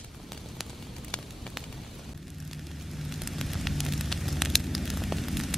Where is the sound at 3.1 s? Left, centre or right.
Centre.